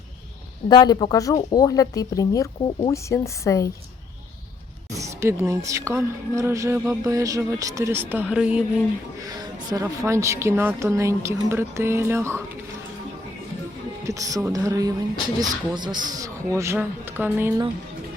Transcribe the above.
Далі покажу огляд і примірку у Сінсей. Спідничка рожева бежева 400 гривень. Сарафанчики на тоненьких бретелях 500 гривень. Це віскоза схожа тканина.